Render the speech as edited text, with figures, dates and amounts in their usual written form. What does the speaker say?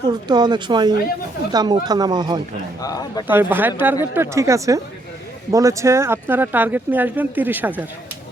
তো অনেক সময় দাম ওঠানামা হয়, তবে ভাইয়ের টার্গেটটা ঠিক আছে, বলেছে আপনারা টার্গেট নিয়ে আসবেন 30,000।